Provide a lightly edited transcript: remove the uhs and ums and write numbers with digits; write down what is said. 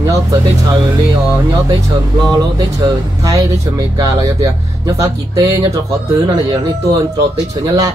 Nyob txawv teb chaws li os, nyob teb chaws Nplog los teb chaws Thaib, teb chaws Amelikas los yog tias nyob Fab Kis teb, nyob rau qhov twg no yog nej tuaj rau teb chaws Nyab Laj.